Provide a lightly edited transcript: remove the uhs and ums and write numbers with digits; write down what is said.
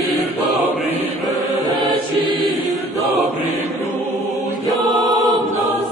Добрий вечір, добрим людям на.